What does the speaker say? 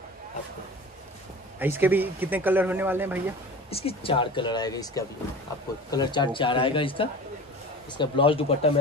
आपको। इसके भी कितने कलर होने वाले हैं भैया? इसकी 4 कलर आएगा, इसका भी आपको कलर चार्ट 4 आएगा इसका। इसका ब्लाउज दुपट्टा मैं।